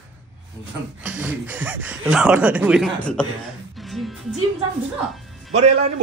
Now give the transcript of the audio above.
लड्दा नि उयो। जिम जानुहुँदैछ? बरु यसलाई नि।